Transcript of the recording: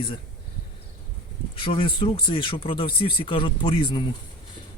Що в інструкції, що продавці всі кажуть по-різному.